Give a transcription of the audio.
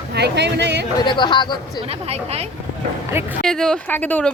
ভাই খাই মানে। ওই দেখো হা করছে। ভাই খাই। আরে আগে দৌড়বে।